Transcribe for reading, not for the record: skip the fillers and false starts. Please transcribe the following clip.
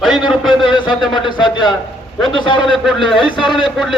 500 ರೂಪಾಯಿಂದ ಏನ್ ಸಾಧ್ಯ ಮಾಡ್ಲಿಕ್ಕೆ ಸಾಧ್ಯ? 1,000ನೇ ಕೊಡ್ಲಿ, 5,000ನೇ ಕೊಡ್ಲಿ.